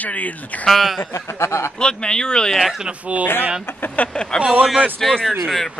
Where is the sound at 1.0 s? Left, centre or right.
Left.